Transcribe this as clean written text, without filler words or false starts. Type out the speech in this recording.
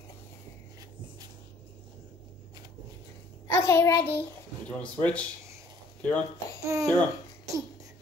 Okay, ready. Do you want to switch? Kieran? Kieran? Keep.